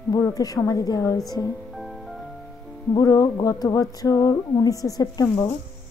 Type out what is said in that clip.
বুড়োকে সমাধি দেওয়া হয়েছে। বুড়ো গত বছর 19শে সেপ্টেম্বর।